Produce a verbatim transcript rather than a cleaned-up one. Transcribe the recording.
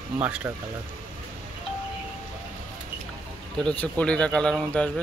Master colour. তো এটা হচ্ছে কলিজা কালারের মধ্যে আসবে।